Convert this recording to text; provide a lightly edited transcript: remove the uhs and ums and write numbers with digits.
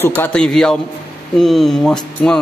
Sucata enviar uma